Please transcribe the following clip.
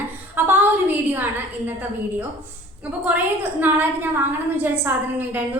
അപ്പോൾ ആ ഒരു വീഡിയോ ആണ് ഇന്നത്തെ വീഡിയോ. അപ്പോൾ കുറേ നാളായിട്ട് ഞാൻ വാങ്ങണം എന്ന് വിചാരിച്ച സാധനങ്ങളുണ്ടായിരുന്നു.